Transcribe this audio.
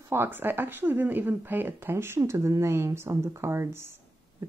Fox, I actually didn't even pay attention to the names on the cards.